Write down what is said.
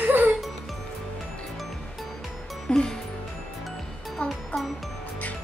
コンコン。